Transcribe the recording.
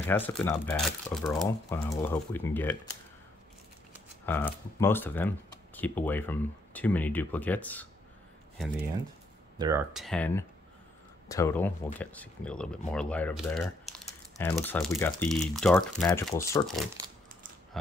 Fantastic, but not bad overall. We'll hope we can get most of them. Keep away from too many duplicates in the end. There are 10 total. We'll get so you can get a little bit more light over there. And it looks like we got the Dark Magical Circle.